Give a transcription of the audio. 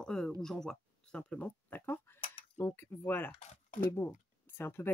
Ou j'envoie, tout simplement, d'accord? Donc voilà. Mais bon, c'est un peu bête.